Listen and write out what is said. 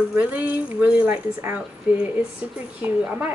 I really, really like this outfit. It's super cute. I might